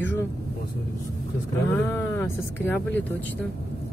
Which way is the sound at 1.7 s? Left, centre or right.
Centre.